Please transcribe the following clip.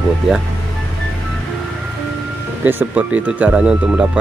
Ya. Oke, seperti itu caranya untuk mendapatkan.